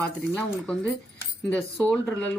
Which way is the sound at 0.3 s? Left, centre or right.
Centre.